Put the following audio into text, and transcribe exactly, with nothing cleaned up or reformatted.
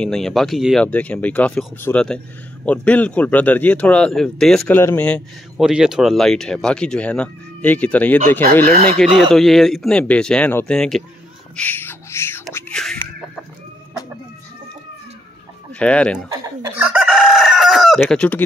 नहीं है। बाकी ये आप देखें भाई काफ़ी खूबसूरत है और बिल्कुल ब्रदर ये थोड़ा तेज़ कलर में है और ये थोड़ा लाइट है, बाकी जो है ना एक ही तरह। ये देखें भाई लड़ने के लिए तो ये इतने बेचैन होते हैं कि खैर है ना। देखा चुटकी।